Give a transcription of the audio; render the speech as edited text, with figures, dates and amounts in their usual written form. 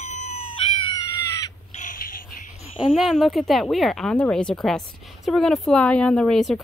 And then look at that, we are on the Razor Crest. So we're going to fly on the Razor